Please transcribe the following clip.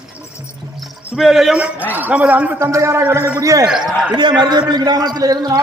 சுபேதயம் நமது அன்பு தந்தையாராக விளங்கக்கூடிய இதே மருதப்பள்ளி கிராமத்தில் இருந்து.